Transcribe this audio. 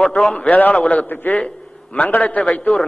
போட்டோம் வேதாள உலகத்துக்கு மங்களத்தை வைத்து ஒரு.